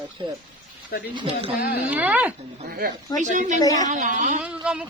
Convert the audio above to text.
แซ่บ สวัสดี ไม่ใช่แมงดาเหรอ เราไม่